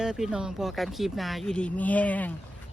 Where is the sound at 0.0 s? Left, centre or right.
Centre.